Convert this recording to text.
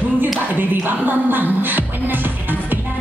Move your body, baby, bam, bam, bam. When I shake it, I'm